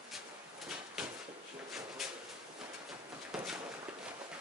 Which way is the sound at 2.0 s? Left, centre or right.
Centre.